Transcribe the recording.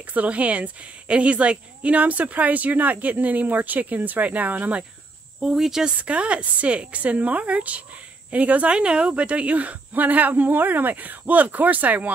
Little hens. And he's like, you know, I'm surprised you're not getting any more chickens right now. And I'm like, well, we just got 6 in March. And he goes, I know, but don't you want to have more? And I'm like, well, of course I want.